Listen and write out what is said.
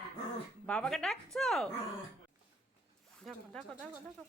বাবাকে ডাকছো? দেখো দেখো দেখো দেখো।